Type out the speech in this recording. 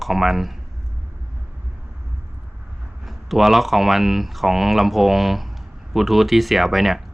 ของมัน ตัวล็อกของมันของลำโพงบลูทูธที่เสียไปเนี่ย